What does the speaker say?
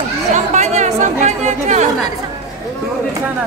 Sampahnya, sampahnya, Cak. Telurnya di sana.